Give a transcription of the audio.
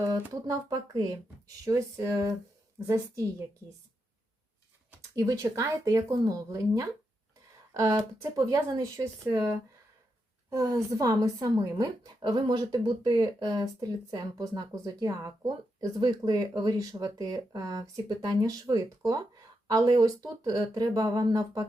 Тут навпаки щось, застій якийсь. І ви чекаєте як оновлення. Це пов'язане щось з вами самими. Ви можете бути стрільцем по знаку зодіаку, звикли вирішувати всі питання швидко, але ось тут треба вам навпаки.